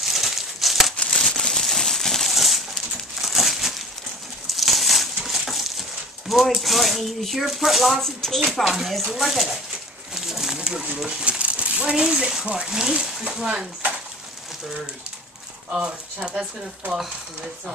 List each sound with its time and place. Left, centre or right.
0.0 s crumpling: centre
0.9 s crumpling: centre
4.5 s a sound: centre
6.6 s speech: centre
8.5 s speech: centre
10.1 s a sound: centre
11.1 s speech: right
15.7 s speech: right